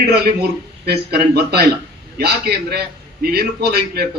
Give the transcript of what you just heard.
ಅಲ್ಲಿ ಮೂರು phase current ಬರ್ತಾ ಇಲ್ಲ. ಯಾಕೆ ಅಂದ್ರೆ ನೀವೇನಕ್ಕೋ ಲೈನ್ ಕ್ಲಿಯರ್.